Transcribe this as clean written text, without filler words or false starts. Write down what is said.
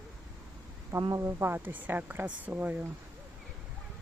Помилуватися красою.